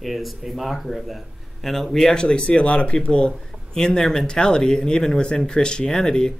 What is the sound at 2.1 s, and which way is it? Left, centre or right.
Speech, centre.